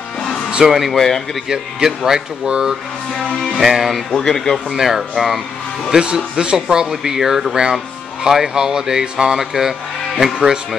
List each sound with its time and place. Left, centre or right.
0.7 s speech: centre
0.9 s speech: centre
1.5 s speech: centre
4.3 s speech: centre
4.7 s speech: centre
5.9 s speech: centre